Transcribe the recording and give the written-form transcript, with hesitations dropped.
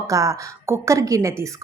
ఒక కుక్కర్ గిన్నె.